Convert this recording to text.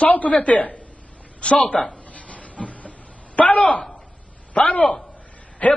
Solta o VT. Solta. Parou! Parou!